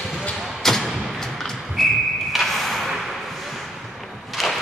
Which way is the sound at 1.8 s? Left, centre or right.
Centre.